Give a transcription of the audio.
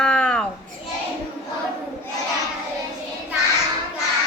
કાવ.